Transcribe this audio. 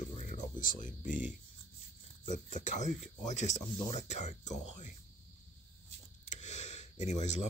Sugar in it, obviously, and beer. But the Coke, I'm not a Coke guy. Anyways, love.